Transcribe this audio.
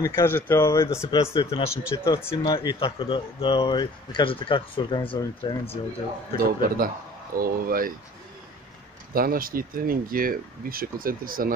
Mi kažete da se predstavite našim čitaocima i tako da kažete kako su organizovani treninzi ovde. Dobar dan. Današnji trening je više koncentrisan.